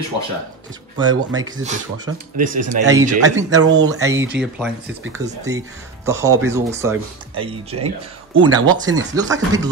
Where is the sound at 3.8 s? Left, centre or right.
Centre.